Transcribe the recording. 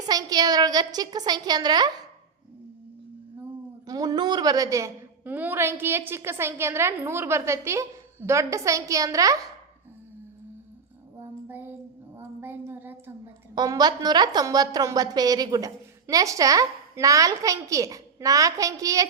ಸಂಖ್ಯೆ ಅದ್ರೊಳಗೆ ಚಿಕ್ಕ ಸಂಖ್ಯೆ ಅಂದ್ರೆ? 100. 300 ಬರ್ತೈತಿ. ಮೂರು ಅಂಕಿಯ ಚಿಕ್ಕ ಸಂಖ್ಯೆ ಅಂದ್ರೆ 100 ಬರ್ತೈತಿ. ದೊಡ್ಡ ಸಂಖ್ಯೆ ಅಂದ್ರೆ? 999. 999. Very good. Next, ನಾಲ್ಕು ಅಂಕಿ. ನಾಲ್ಕು ಅಂಕಿಯ.